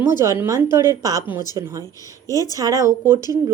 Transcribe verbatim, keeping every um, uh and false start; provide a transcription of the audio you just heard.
জন্মান্তরের পাপ মোচন হয়। এছাড়াও কঠিন।